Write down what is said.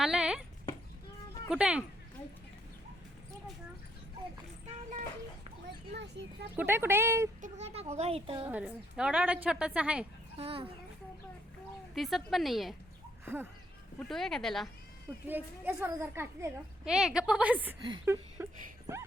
आलाय कुठे? कुठे कुठे? अगं इथं. अरे, एवढा एवढा छोटासा आहे. दिसत पण नाहीये. कुठूया का त्याला? कुठली? ए स्वरा, जर काठी दे का. ए, गप्प बस.